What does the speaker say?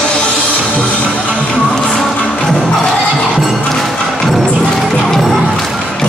もう一度踊らなきゃ。持続可能だ。